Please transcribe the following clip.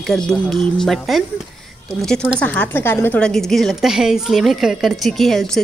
कर दूंगी मटन। तो मुझे थोड़ा सा हाथ लगाने में थोड़ा गिजगिज लगता है, इसलिए मैं करची की हेल्प से।